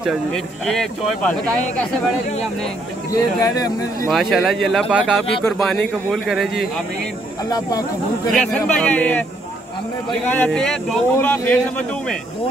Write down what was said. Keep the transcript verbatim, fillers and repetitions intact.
अच्छा जी, ये चोय बताइए कैसे बड़े लिए हमने ये बैड़े हमने। माशाअल्लाह जी, अल्लाह पाक आपकी कुर्बानी कबूल करे जी। आमीन, अल्लाह पाक कबूल करे। ये हसन भाई है, हमने भाई जाते हैं दो कुबा बेल मधु में।